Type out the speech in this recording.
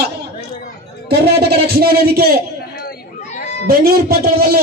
ಕರ್ನಾಟಕ ರಕ್ಷಣಾ ವೇದಿಕೆ ಬೆಂಗಳೂರು ಪಟ್ಟಣದಲ್ಲಿ.